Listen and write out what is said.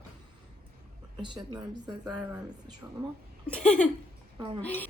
Eşekler bize zarar vermesin şu an ama. Almadım.